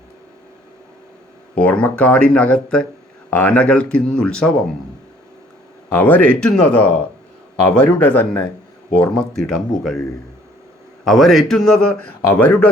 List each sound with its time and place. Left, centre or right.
1.5 s speech: centre
5.9 s speech: left
9.3 s a man's voice: centre
11.0 s a man's voice: centre
12.3 s speech: left